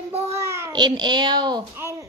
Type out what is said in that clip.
N L N.